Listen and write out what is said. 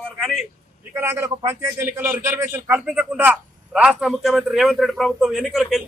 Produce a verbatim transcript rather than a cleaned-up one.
కానీ వికలాంగులకు పంచాయతీ ఎన్నికల్లో రిజర్వేషన్ కల్పించకుండా రాష్ట్ర ముఖ్యమంత్రి రేవంత్ రెడ్డి ప్రభుత్వం ఎన్నికలకు.